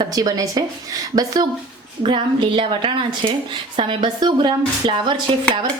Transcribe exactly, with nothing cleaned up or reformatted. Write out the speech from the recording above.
સબ્જી બને છે. બસો ગ્રામ લીલા વટાણા છે, સામે બસો ગ્રામ ફ્લાવર છે. ફ્લાવર.